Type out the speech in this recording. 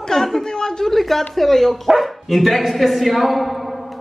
Casa tem um rádio ligado, sei lá eu que. Entrega especial.